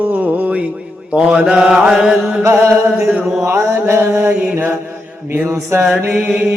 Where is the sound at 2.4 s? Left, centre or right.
Right.